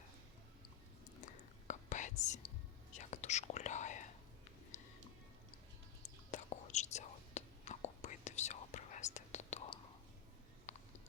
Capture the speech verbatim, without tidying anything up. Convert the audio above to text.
Капець, як дошкуляє. Так хочеться от накупити всього, привезти додому.